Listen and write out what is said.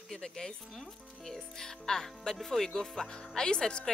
Together, guys. Yes. But before we go far, are you subscribed?